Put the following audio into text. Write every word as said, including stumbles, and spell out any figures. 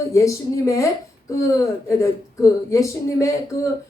예수님의 그, 그 예수님의 그.